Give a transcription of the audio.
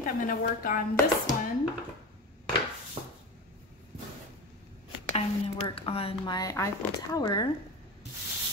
I'm gonna work on this one. I'm gonna work on my Eiffel Tower.